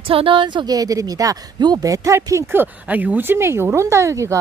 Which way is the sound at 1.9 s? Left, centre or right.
Right.